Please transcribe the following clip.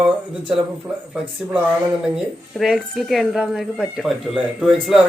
ഇത് ചിലപ്പോൾ ഫ്ലെക്സിബിൾ ആണെന്നുണ്ടെങ്കിൽ 3XL എന്റർ ആവുന്നവർക്ക് പറ്റും. പറ്റും അല്ലേ? 2XL.